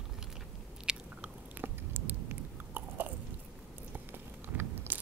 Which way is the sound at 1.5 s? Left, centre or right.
Right.